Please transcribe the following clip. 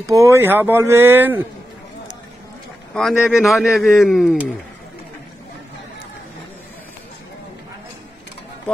Poi, ha bol vin. Ha ne vin, ha ne vin.